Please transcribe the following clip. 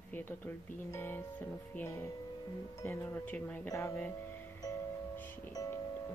Fie totul bine, să nu fie nenorociri mai grave și.